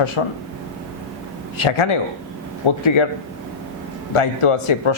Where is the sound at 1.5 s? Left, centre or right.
Left.